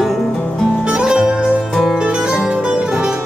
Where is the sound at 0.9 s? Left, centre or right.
Centre.